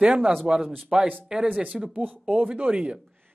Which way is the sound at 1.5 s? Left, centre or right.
Right.